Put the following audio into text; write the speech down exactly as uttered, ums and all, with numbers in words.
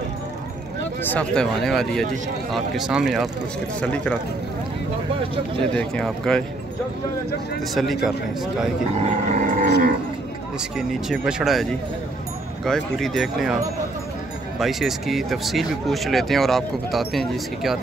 सख्त हवाने वाली है जी, आपके सामने आपको उसकी तसल्ली कराते हैं। ये देखें आप, गाय तसल्ली कर रहे हैं इस गाय की। इसके नीचे बछड़ा है जी। गाय पूरी देख लें आप। भाई से इसकी तफसील भी पूछ लेते हैं और आपको बताते हैं जी इसकी क्या।